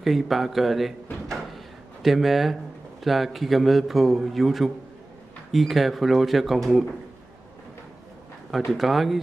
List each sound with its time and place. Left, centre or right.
0.0 s a man's voice: centre
2.0 s a man's voice: centre
8.7 s a man's voice: centre